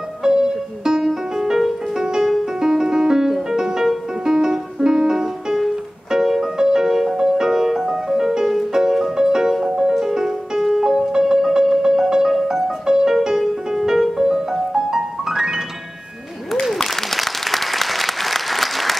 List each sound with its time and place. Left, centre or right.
0.2 s music: centre
16.8 s applause: centre